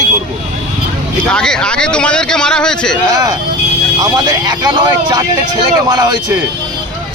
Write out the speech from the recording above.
করবো। আগে আগে তোমাদেরকে মারা হয়েছে? হ্যাঁ, আমাদের একা নয়, চারটে ছেলেকে মারা হয়েছে।